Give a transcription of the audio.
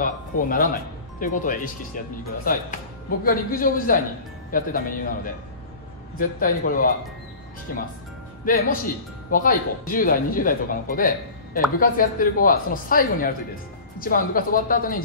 こうならないということで意識してやってみてください。僕が陸上部時代にやってたメニューなので、絶対にこれは効きます。で、もし若い子、10代、20代とかの子で、部活やってる子はその最後にやるといいです。一番部活終わった後に。